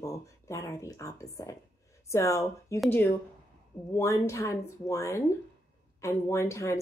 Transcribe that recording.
That are the opposite. So you can do 1 times 1 and 1 times